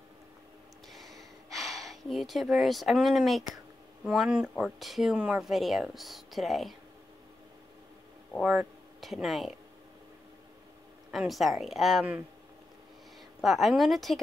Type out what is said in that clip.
YouTubers, I'm gonna make one or two more videos today. Or tonight. I'm sorry. But I'm gonna take